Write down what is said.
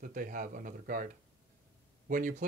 that they have another guard. When you play